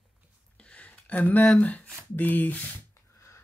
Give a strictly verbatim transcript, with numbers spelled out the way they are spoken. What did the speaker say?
And then the